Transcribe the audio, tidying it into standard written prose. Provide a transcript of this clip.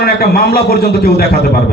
একটা মামলা পর্যন্ত কেউ দেখাতে পারবে।